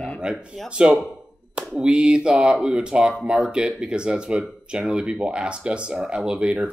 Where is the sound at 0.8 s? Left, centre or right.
Centre.